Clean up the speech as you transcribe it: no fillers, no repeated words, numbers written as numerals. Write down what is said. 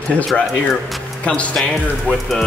This right here comes standard with the